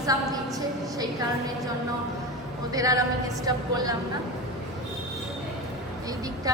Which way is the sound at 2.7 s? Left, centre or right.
Centre.